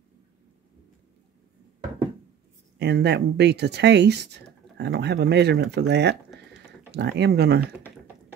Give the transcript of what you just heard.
And that will be to taste. I don't have a measurement for that. But I am going to